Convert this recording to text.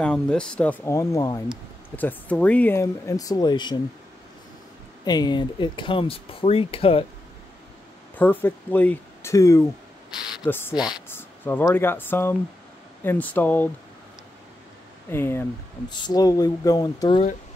Found this stuff online. It's a 3M insulation, and it comes pre-cut perfectly to the slots. So I've already got some installed, and I'm slowly going through it.